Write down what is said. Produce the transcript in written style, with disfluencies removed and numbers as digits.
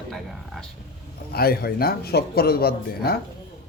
টাকা আসে। আয় হয় না, সব খরচ বাদ দেয় না?